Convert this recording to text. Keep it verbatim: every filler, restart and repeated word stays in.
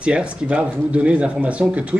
Tierce qui va vous donner les informations que Twitch.